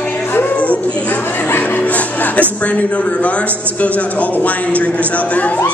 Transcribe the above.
This is a brand new number of ours. It goes out to all the wine drinkers out there.